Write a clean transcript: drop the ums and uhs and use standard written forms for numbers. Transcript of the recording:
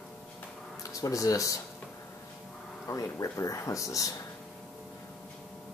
So what is this? I don't need a ripper. What's this?